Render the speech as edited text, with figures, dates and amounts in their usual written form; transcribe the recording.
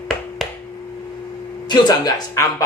Kill time, guys. I'm